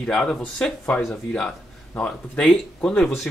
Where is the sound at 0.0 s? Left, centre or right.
Centre.